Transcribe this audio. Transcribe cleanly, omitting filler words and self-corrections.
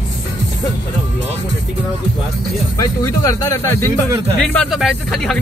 Vlog में टट्टी के अलावा कुछ बात किया? भाई तू ही तो करता रहता है दिन भर तो भैंस खाली।